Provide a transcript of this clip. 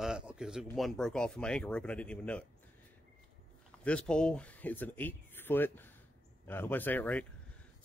Because one broke off of my anchor rope and I didn't even know it. This pole, it's an 8-foot, and I hope I say it right,